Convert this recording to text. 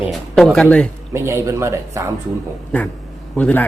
ตรงกันเลย แม่ใหญ่เพิ่นมาได้306 นั่นเบิ่งทีละ